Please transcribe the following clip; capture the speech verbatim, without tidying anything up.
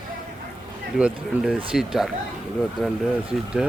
இருபத்தி ரெண்டு சீட்டாக, இருபத்தி ரெண்டு சீட்டு.